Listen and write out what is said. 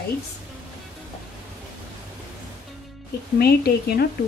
It may take 2